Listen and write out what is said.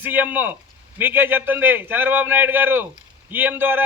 CM మీకే చెప్తుంది చంద్రబాబు నాయుడు గారు ఈఎం ద్వారా.